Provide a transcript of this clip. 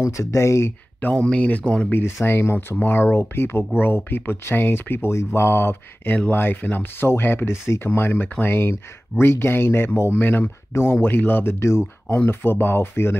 Today don't mean it's going to be the same on tomorrow. People grow, people change, people evolve in life. And I'm so happy to see Cormani McClain regain that momentum, doing what he loved to do on the football field.